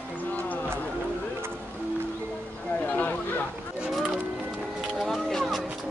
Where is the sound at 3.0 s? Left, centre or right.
Left.